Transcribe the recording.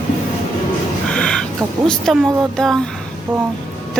Капуста молода по